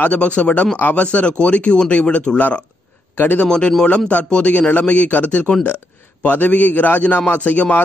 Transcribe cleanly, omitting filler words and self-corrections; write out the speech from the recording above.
ராஜபக்சவிடம் அவசர கோரிக்கை ஒன்றை விடுத்துள்ளார். கடிதம் ஒன்றின் மூலம் தற்போதைய நிலைமையை கருத்தில் கொண்டு பதவியை ராஜினாமா செய்யுமாறு.